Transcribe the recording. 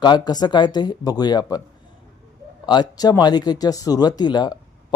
कसं काय ते बघूया आपण. आजच्या मालिकेच्या सुरुवातीला.